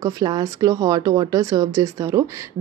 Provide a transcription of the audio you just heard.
ఒక ఫ్లాస్క్లో hot water serve చేస్తారు.